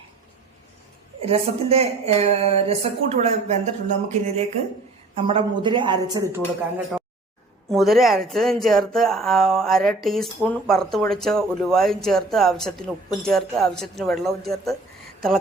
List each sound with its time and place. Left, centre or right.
1.2 s a woman's voice: centre